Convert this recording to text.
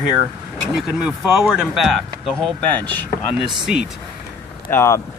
Here, and you can move forward and back the whole bench on this seat.